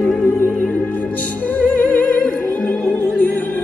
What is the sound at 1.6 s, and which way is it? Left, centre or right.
Music, left.